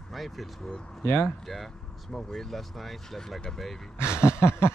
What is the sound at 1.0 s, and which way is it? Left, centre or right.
Speech, left.